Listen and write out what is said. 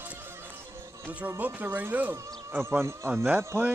That's where I'm up there right now. Up on that plane?